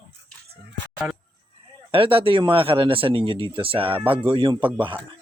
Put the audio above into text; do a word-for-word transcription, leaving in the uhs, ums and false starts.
Ano, tatay, yung mga karanasan ninyo dito sa bago yung pagbaha?